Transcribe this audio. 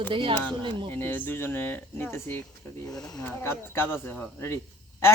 না, এনে দুজনে নিতেছি একটু ইয়ে করে। হ্যাঁ, কাজ আছে, হ্যাঁ, রেডি।